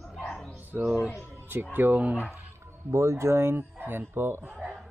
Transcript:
So, check yung ball joint. Yan po.